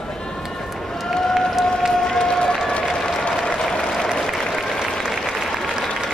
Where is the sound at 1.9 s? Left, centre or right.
Left.